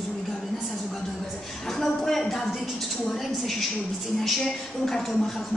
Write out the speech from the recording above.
გავლენა საზოგადოებაზე. ახლა უკვე დავდექით თუ არა იმ საშიშროების წინაშე, რომ ქართულმა ხალხმა.